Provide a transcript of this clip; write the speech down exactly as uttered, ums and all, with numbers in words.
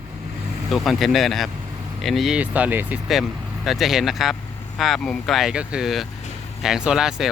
ตู้คอนเทนเนอร์นะครับ Energy Storage System เราจะเห็นนะครับ ภาพมุมไกลก็คือแผงโซลาร์เซลล์.